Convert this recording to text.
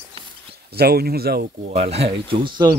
Dầu nhung dầu của lại chú Sơn.